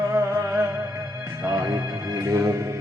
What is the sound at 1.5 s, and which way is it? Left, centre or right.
Music, right.